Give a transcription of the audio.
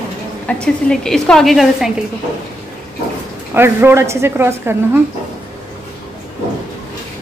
अच्छे से लेके इसको आगे कर दे साइकिल को, और रोड अच्छे से क्रॉस करना। हाँ।